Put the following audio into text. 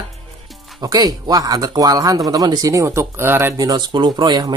Oke, wah agak kewalahan teman-teman di sini untuk Redmi Note 10 Pro ya.